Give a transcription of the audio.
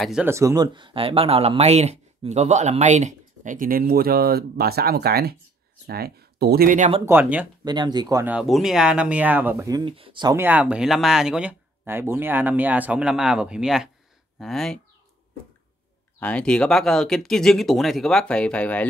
Thì rất là sướng luôn. Đấy, bác nào làm may này, mình có vợ làm may này, đấy, thì nên mua cho bà xã một cái này. Đấy, tủ thì bên em vẫn còn nhé. Bên em thì còn 40A, 50A và 70, 60A, 75A như có nhé. Đấy, 40A, 50A, 65A và 70A. Đấy. Đấy, thì các bác cái riêng cái tủ này thì các bác phải.